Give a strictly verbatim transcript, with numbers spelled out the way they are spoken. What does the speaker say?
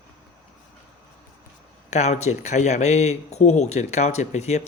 เก้าเจ็ดใครอยากได้คู่หกเจ็ดเก้าเจ็ดไปเทียบ